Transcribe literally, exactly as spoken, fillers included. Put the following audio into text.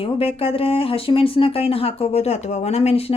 ನೀವು ಬೇಕಾದರೆ ಹಸಿಮೆಣಸಿನಕಾಯಿನ ಹಾಕೋಬೋದು ಅಥವಾ ಒಣ ಮೆಣಸಿನ.